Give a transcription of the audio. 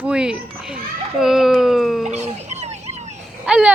Pui. Oh.